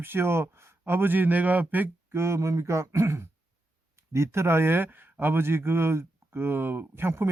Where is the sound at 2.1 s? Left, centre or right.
Right.